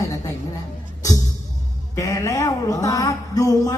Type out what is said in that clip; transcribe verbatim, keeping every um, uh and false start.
นะแต่งให้แล้ว แก่แล้วหลวงตาอยู่มา